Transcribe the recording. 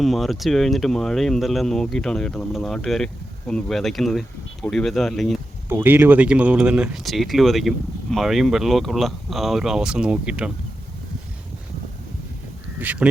മറിച്ച് കഴിഞ്ഞിട്ട് മഴയും എന്തെല്ലാം നോക്കിയിട്ടാണ് കേട്ടോ നമ്മുടെ നാട്ടുകാർ ഒന്ന് വിതയ്ക്കുന്നത്. പൊടി വിത അല്ലെങ്കിൽ പൊടിയിൽ വിതയ്ക്കും, അതുപോലെ തന്നെ ചേറ്റിൽ വിതയ്ക്കും. മഴയും വെള്ളമൊക്കെ ഉള്ള ആ ഒരു അവസ്ഥ നോക്കിയിട്ടാണ്. വിഷുപ്പണി.